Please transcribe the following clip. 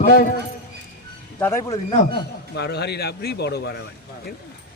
দাদাই বলে দিন না। 12 হাড়ি রাবড়ি বড় বাড়াবাড়ি।